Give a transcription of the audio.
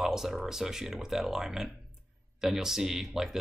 Files that are associated with that alignment. Then you'll see like